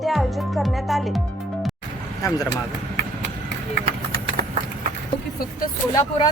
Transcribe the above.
आयोजित करण्यात आले. थांब जरा मागं. की फक्त सोलापुरात.